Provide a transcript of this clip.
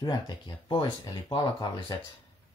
Työntekijät pois, eli palkalliset.